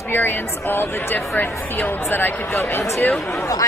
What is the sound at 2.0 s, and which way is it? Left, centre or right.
Speech, left.